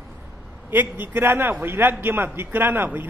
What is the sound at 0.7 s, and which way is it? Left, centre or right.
A man's voice, right.